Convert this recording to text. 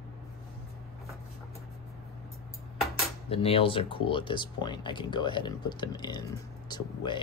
The nails are cool at this point. I can go ahead and put them in to weigh.